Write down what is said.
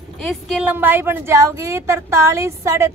इसकी लंबाई बन जाओगी 43, साढ़े।